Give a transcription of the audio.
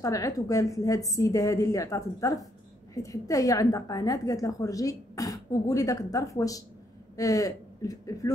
طلعت وقالت لهاد السيدة هذه اللي عطات الظرف، حيت حتى هي عندها قناة، قالت لها خرجي وقولي داك الظرف واش الفلوس.